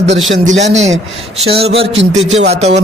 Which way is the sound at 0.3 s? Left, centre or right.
Right.